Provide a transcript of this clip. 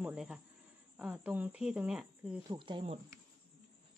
หมดเลยค่ะ ตรงที่ตรงเนี้ยคือถูกใจหมด